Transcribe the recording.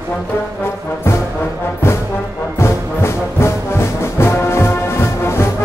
(no speech)